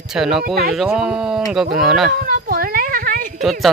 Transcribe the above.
Chaw no kuj zoo nkauj kawg nkaus na. Tuaj txog.